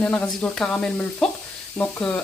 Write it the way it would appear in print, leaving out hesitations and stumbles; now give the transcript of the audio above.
هنا غنزيدو الكراميل من الفوق. Donc.